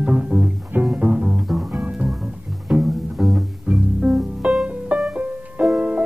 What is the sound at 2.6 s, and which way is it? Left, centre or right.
Music, centre.